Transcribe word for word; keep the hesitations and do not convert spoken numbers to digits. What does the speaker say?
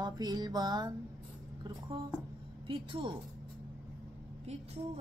비 일 번 그리고 비 투, 비 투.